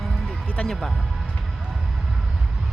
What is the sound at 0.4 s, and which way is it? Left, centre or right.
Music, left.